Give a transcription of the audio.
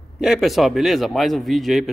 E aí, pessoal, beleza? Mais um vídeo aí,